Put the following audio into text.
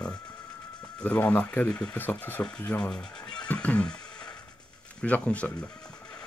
D'abord en arcade et puis après sorti sur plusieurs consoles.